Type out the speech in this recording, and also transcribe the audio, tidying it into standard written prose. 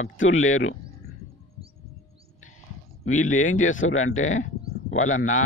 భక్తులు లేరు. వీళ్ళు ఏం చేస్తారంటే వాళ్ళ.